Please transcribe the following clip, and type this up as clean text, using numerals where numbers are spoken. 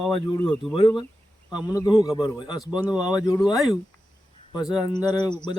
વાવાઝોડું હતું, બરાબર. અમને તો શું ખબર હોય, અસબાનું વાવાઝોડું આવ્યું, પછી અંદર બધા.